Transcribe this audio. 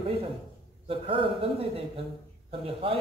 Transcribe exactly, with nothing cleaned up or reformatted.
The current density can, can be higher.